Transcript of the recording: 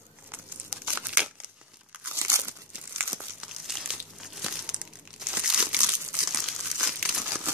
(no speech)